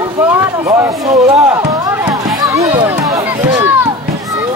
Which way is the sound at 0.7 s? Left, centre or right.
Centre.